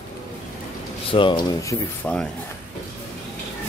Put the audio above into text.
So, I mean, it should be fine.